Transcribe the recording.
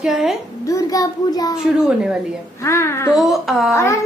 क्या है? दुर्गा पूजा शुरू होने वाली है। हाँ। तो।